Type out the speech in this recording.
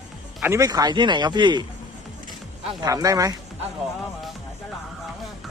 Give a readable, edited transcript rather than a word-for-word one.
อันนี้ไปขายที่ไหนครับพี่ ถามได้ไหม อ่างทอง ขายตลาดทองนะ